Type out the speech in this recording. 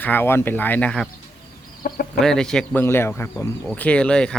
ขาอ่อนเป็นหลายนะครับ ก็เลยได้เช็คเบิ่งแล้วครับผมโอเคเลยครับ